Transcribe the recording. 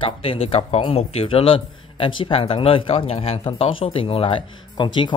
Cọc tiền thì cọc khoảng 1 triệu trở lên. Em ship hàng tận nơi, các bác nhận hàng thanh toán số tiền còn lại. Còn chuyển khoản.